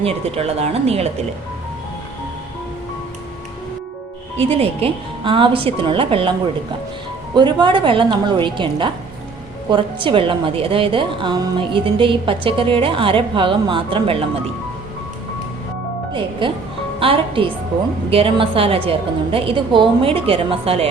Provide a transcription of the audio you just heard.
അരിഞ്ഞെടുത്തിട്ടുള്ളതാണ് നീളത്തിൽ. ഇതിലേക്ക് ആവശ്യത്തിനുള്ള വെള്ളം കൂടി എടുക്കാം. ഒരുപാട് വെള്ളം നമ്മൾ ഒഴിക്കേണ്ട, കുറച്ച് വെള്ളം മതി. അതായത് ഇതിന്റെ ഈ പച്ചക്കറിയുടെ അരഭാഗം മാത്രം വെള്ളം മതി. ഇതിലേക്ക് അര ടീസ്പൂൺ ഗരം മസാല ചേർക്കുന്നുണ്ട്. ഇത് ഹോം മെയ്ഡ് ഗരം മസാലയാണ്.